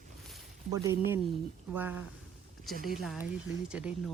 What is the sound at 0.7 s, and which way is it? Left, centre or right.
Speech, centre.